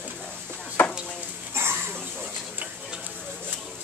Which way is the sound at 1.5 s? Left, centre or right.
Right.